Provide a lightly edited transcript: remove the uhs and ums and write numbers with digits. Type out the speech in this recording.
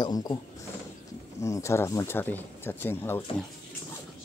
Omku, cara mencari cacing lautnya.